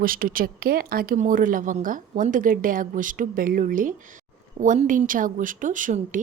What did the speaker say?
ಅಷ್ಟು ಚಕ್ಕೆ, ಹಾಗೆ 3 ಲವಂಗ, 1 ಗಡ್ಡೆ ಆಗುವಷ್ಟು ಬೆಳ್ಳುಳ್ಳಿ, 1 ಇಂಚ್ ಆಗುವಷ್ಟು ಶುಂಠಿ.